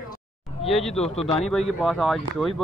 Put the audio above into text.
ये जी दोस्तों दानी भाई के पास आज चोई।